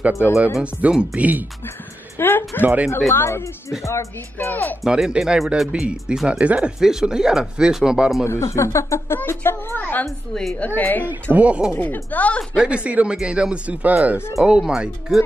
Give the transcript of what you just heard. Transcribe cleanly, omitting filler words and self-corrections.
Got the 11s. Them beat. No, they A lot of his shoes are beat though. No, they not even that beat. These not. Is that official? He got official on the bottom of his shoe. I'm asleep. Okay. Whoa. Let me see them again. That was too fast. Oh my good.